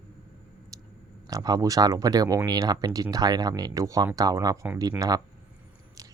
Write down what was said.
พระบูชาหลวงพ่อเดิมองค์นี้นะครับ เป็นดินไทยนะครับนี่ดูความเก่านะครับของดินนะครับ